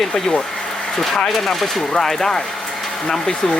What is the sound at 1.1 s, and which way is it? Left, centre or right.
Speech, centre.